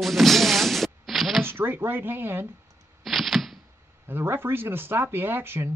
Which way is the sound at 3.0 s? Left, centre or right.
Centre.